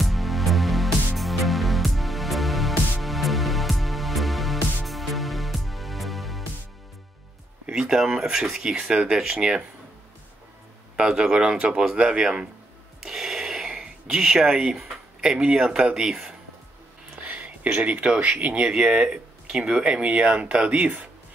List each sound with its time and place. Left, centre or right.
0.0 s music: centre
7.6 s speech: centre
11.0 s speech: centre
17.3 s a sound: right
18.0 s speech: centre